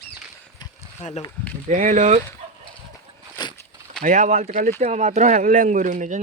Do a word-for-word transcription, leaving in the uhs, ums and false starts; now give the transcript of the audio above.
Hello. పేలు అయ్యా, వాళ్ళతో కలిస్తే మాత్రం వెళ్ళలేం గురు నిజంగా.